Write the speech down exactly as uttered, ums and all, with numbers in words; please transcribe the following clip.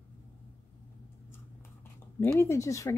Maybe they just forgot.